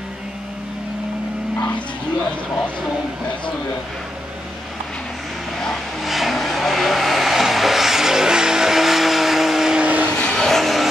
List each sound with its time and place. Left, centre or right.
6.0 s vehicle: centre
9.8 s vehicle: right
10.0 s vehicle: centre